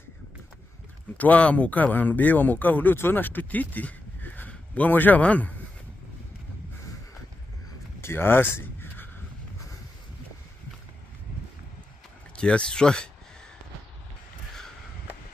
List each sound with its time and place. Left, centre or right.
1.1 s speech: left
8.0 s a sound: left
12.4 s speech: centre